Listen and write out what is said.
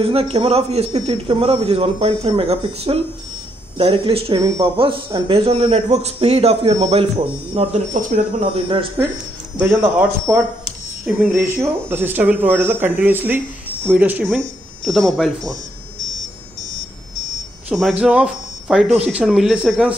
Using the camera of ESP32 camera, which is 1.5 megapixel, directly streaming purpose, and based on the network speed of your mobile phone, not the network speed of the phone, not the internet speed, based on the hotspot streaming ratio, the system will provide us a continuously video streaming to the mobile phone. So maximum of 500 to 600 milliseconds.